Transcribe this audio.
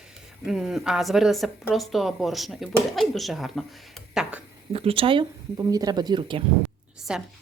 А заварилося просто борошно і буде ай дуже гарно. Так, виключаю, бо мені треба дві руки. Все.